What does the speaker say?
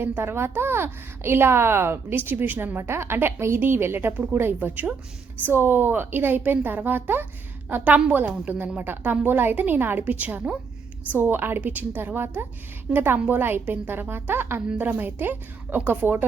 తర్వాత ఇలా డిస్ట్రిబ్యూషన్ అనమాట. అంటే ఇది వెళ్ళేటప్పుడు కూడా ఇవ్వచ్చు. సో ఇది అయిపోయిన తర్వాత తంబోలా ఉంటుందన్నమాట. తంబోలా అయితే నేను ఆడిపించాను. సో ఆడిపించిన తర్వాత ఇంకా తంబోలా అయిపోయిన తర్వాత అందరం అయితే ఒక ఫోటో.